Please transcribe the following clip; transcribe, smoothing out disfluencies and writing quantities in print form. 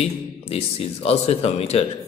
This is also a thermometer.